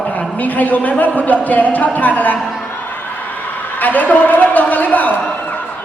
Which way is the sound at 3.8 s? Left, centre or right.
Left.